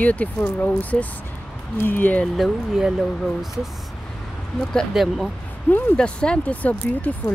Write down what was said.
Beautiful roses. Yellow, yellow roses. Look at them. Oh. The scent is so beautiful.